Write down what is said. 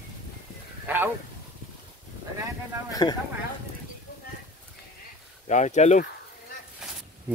Đâu? Rồi chơi luôn.